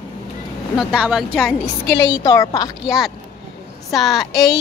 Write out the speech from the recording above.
Ano tawag dyan? Escalator, paakyat. Sa A.